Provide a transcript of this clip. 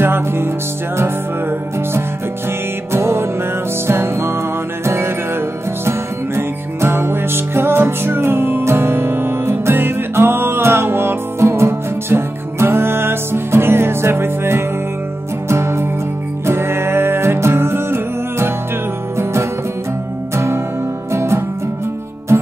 Stocking stuffers, a keyboard, mouse, and monitors make my wish come true. Baby, all I want for Techmas is everything. Yeah, do do do do.